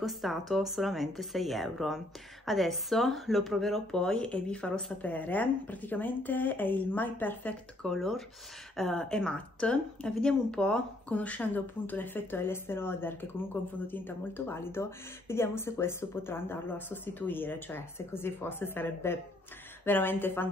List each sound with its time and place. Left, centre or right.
0.0 s a woman's voice: centre